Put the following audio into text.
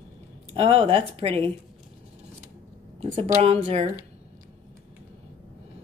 Oh, that's pretty. It's a bronzer.